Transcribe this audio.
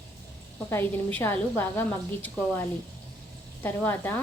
ఒక 5 నిమిషాలు బాగా మగ్గించుకోవాలి. తర్వాత.